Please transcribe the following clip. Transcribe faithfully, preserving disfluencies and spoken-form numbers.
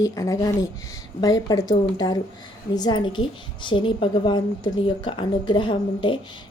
అనగానే భయపడుతూ ఉంటారు. నిజానికి శని భగవంతుని యొక్క అనుగ్రహం ఉంటే.